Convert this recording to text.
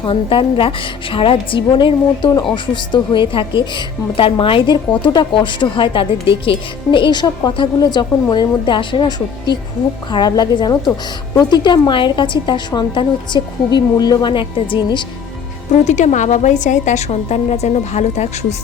সন্তানরা সারা জীবনের মতন অসুস্থ হয়ে থাকে, তার মায়েদের কতটা কষ্ট হয় তাদের দেখে। মানে এইসব কথাগুলো যখন মনের মধ্যে আসে না, সত্যি খুব খারাপ লাগে জানো তো। প্রতিটা মায়ের কাছে তার সন্তান হচ্ছে খুবই মূল্যবান একটা জিনিস। প্রতিটা মা বাবাই চায় তার সন্তানরা যেন ভালো থাক, সুস্থ।